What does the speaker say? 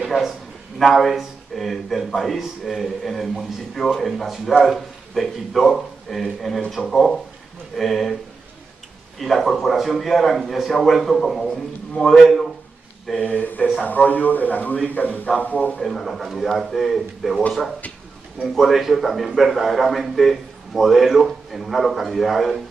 Naves del país, en el municipio, en la ciudad de Quibdó, en el Chocó. Y la Corporación Día de la Niñez se ha vuelto como un modelo de desarrollo de la lúdica en el campo, en la localidad de Bosa, un colegio también verdaderamente modelo en una localidad.